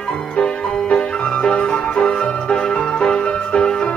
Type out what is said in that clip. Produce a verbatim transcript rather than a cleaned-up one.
(no speech)